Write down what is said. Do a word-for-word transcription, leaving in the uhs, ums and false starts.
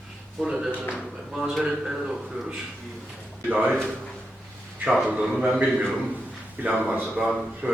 Bu nedenle mazeretleri de okuyoruz. Dair çarpıldığını ben bilmiyorum. Bilen varsa da.